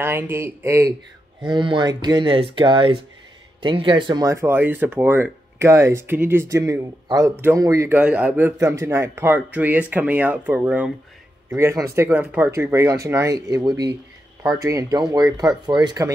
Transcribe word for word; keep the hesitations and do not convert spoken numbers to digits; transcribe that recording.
ninety-eight. Oh my goodness, guys. Thank you guys so much for all your support. Guys, can you just do me... I, don't worry, you guys. I will film tonight. Part three is coming out for Room. If you guys want to stick around for part three very on tonight, it will be part three. And don't worry, part four is coming.